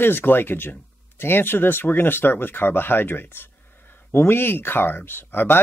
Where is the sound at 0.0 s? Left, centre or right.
Left.